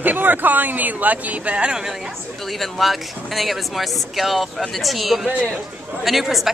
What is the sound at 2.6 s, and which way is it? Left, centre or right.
A man's voice, centre.